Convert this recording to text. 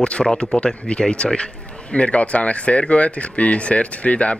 Kurz vor Adelboden, wie geht's euch? Mir geht es eigentlich sehr gut. Ich bin sehr zufrieden.